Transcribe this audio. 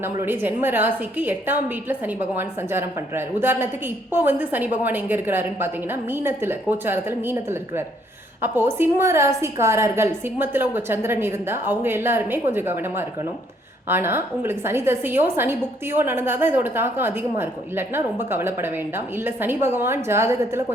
நம்மளுடைய ஜென்ம ராசிக்கு 8ஆம் வீட்டில் சனி பகவான் சஞ்சாரம் பண்றாரு. உதாரணத்துக்கு இப்போ வந்து சனி பகவான் எங்க இருக்கிறாருன்னு பார்த்தீங்கன்னா மீனத்துல, கோச்சாரத்துல மீனத்துல இருக்கிறார். அப்போ சிம்ம ராசிக்காரர்கள், சிம்மத்துல உங்க சந்திரன் இருந்தா அவங்க எல்லாருமே கொஞ்சம் கவனமா இருக்கணும். ஆனா உங்களுக்கு சனி தசையோ சனி புக்தியோ நடந்தாதான் இதோட தாக்கம் அதிகமா இருக்கும். இல்லாட்டினா ரொம்ப கவலைப்பட வேண்டாம். இல்ல சனி பகவான் ஜாதகத்துல